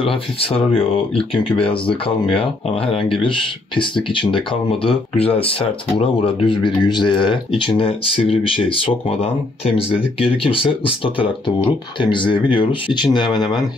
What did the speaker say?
Hafif sararıyor. O ilk günkü beyazlığı kalmıyor ama herhangi bir pislik içinde kalmadı. Güzel sert vura vura düz bir yüzeye içine sivri bir şey sokmadan temizledik. Gerekirse ıslatarak da vurup temizleyebiliyoruz. İçinde hemen hemen